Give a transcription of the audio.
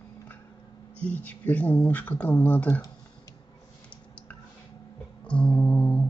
И теперь немножко нам надо.